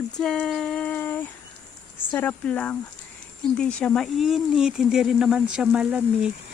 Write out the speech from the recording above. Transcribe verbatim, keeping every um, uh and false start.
Day. Sarap lang. Hindi siya mainit, hindi rin naman siya malamig.